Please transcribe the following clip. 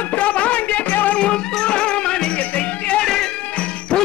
பாண்டிய தேவர் முத்துராமலிங்கத்தை தேடு.